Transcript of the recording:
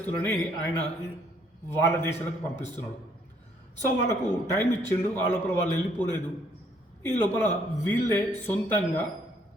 ఆయన వాళ్ళ దేశాలకు పంపిస్తున్నాడు. సో వాళ్ళకు టైం ఇచ్చిండు, ఆ లోపల వాళ్ళు వెళ్ళిపోలేదు. ఈ లోపల వీళ్ళే సొంతంగా.